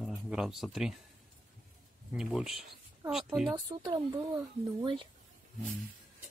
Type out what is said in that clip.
Градуса 3. Не больше. 4. А у нас утром было 0.